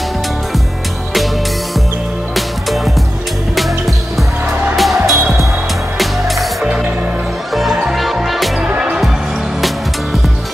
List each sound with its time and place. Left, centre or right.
2.3 s music: centre
4.7 s music: centre
6.6 s music: centre
7.5 s music: centre